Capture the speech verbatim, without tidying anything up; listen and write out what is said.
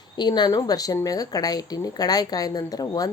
ಈಗ ನಾನು ಬರ್ಷನ್ ಮ್ಯಾಗ ಕಡಾಯಿ ಇಟ್ಟೀನಿ. ಕಡಾಯಿ ಕಾಯ್ದ ನಂತರ ಒಂದು.